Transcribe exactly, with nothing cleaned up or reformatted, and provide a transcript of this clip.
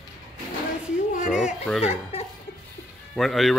Unless you want So it. pretty. When are you